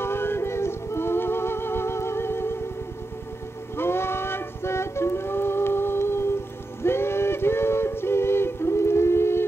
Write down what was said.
Hardest fight, hearts that know their duty clear.